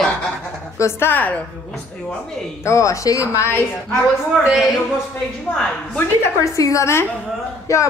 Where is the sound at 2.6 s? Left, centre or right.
Left.